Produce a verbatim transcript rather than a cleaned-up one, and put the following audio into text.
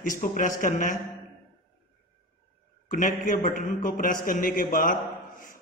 इसको प्रेस करना है। कनेक्ट के बटन को प्रेस करने के बाद।